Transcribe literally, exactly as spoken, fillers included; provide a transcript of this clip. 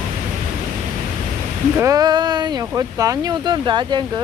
Cái nhiều khi tá nhiều tôi đã trên cái.